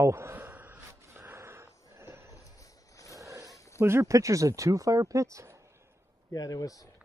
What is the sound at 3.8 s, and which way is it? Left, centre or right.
Speech, right.